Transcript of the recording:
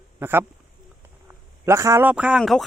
นะครับ ราคารอบข้างเขา